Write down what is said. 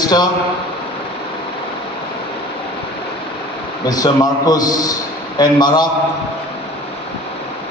Minister, Mr. Marcuise N. Marak,